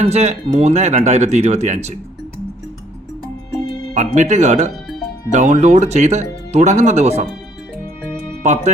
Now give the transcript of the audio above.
5/3/2025. Admit card download ചെയ്ത് തുടങ്ങുന്ന ദിവസം 10.